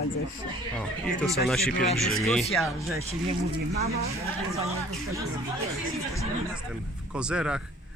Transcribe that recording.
O, i to są nasi pielgrzymi. Dyskusja, że się nie mówi mama. Jestem w Kozerach.